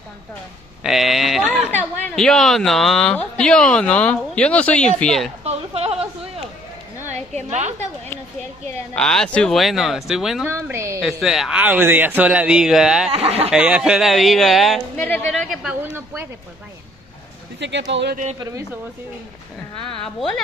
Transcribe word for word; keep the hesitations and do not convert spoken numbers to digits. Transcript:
Con todo. Eh, Está bueno. Yo no, yo no, yo no soy infiel. Paul fue lo suyo. No, es que Mario está bueno si él quiere andar. Ah, estoy bueno, estoy bueno. No, hombre. Este, ah, pues ella sola digo, ¿verdad? Ella sola digo, ¿verdad? Me refiero a que Paul no puede, pues vaya. Dice que Paul no tiene permiso, vos sí. Ajá, a bola.